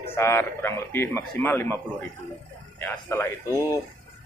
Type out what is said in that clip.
Besar kurang lebih maksimal 50.000. Ya, setelah itu.